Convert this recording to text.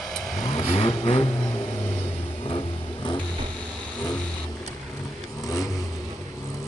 (no speech)